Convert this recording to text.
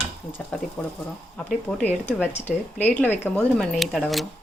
சப்பாத்தி போட போகிறோம். அப்படியே போட்டு எடுத்து வச்சுட்டு பிளேட்டில் வைக்கும் போது நம்ம நெய் தடவணும்.